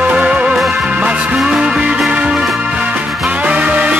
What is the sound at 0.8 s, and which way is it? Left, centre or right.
Music, centre.